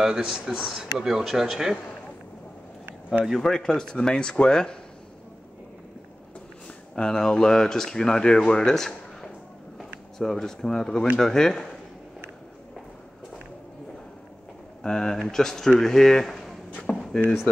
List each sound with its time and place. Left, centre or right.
0.0 s speech: centre
3.4 s speech: centre
7.0 s speech: centre
14.8 s speech: centre
16.9 s a sound: centre